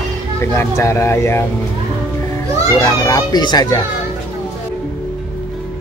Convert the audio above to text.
Dengan cara yang kurang rapi saja.